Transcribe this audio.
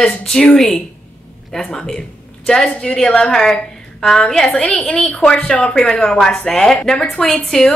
Judge Judy. That's my baby. Judge Judy, I love her. Yeah, so any court show, I'm pretty much gonna watch that. Number 22.